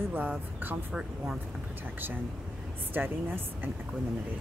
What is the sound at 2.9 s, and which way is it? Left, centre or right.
Speech, right.